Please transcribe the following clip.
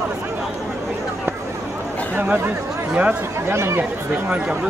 ང་ཚོ་ཡ་ཡ་ནང་རྒྱ་ང་རྒྱབ་ལོགས།